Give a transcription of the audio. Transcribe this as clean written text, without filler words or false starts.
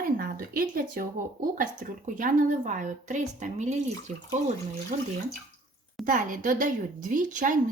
Маринаду. І для цього у кастрюльку я наливаю 300 мл холодної води. Далі додаю 2 чайні